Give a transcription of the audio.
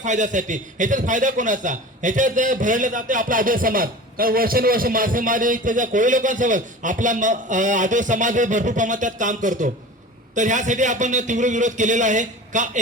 फायद्यासाठी. ह्याच्यात फायदा कोणाचा? ह्याच्यात भरडला जाते आपला आदिवासी समाज. कारण वर्षानुवर्ष मासेमारी त्याच्या कोळी लोकांसोबत आपला आदिवासी समाज हे भरपूर प्रमाणात त्यात काम करतो. तर ह्यासाठी आपण तीव्र विरोध केलेला आहे का.